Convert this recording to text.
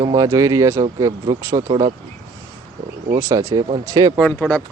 માં જોઈ રહ્યા છો કે વૃક્ષો થોડાક ઓછા છે, પણ થોડાક.